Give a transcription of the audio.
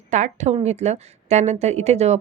ताट ठेवून घेतलं. त्यानंतर इथे जवळ.